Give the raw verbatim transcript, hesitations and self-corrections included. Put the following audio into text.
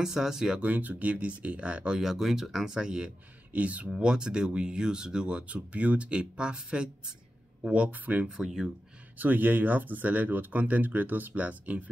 Answers you are going to give this A I, or you are going to answer here, is what they will use to do what? To build a perfect work frame for you. So here you have to select what content creators plus influencers.